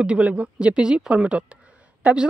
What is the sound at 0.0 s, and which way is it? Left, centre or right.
Speech, right.